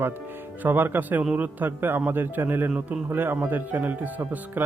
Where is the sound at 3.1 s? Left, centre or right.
Right.